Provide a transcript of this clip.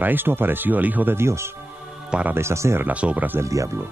Para esto apareció el Hijo de Dios, para deshacer las obras del diablo.